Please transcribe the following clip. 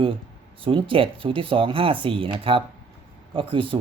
07 สูตรที่ 2 54 นะครับ ก็คือ